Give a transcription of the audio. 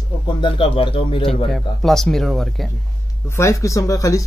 और कुंदन का वर्क है और मिरर वर्क का, plus mirror work है। तो 5 किस्म का खाली।